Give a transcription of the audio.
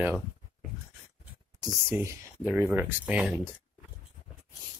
To see the river expand.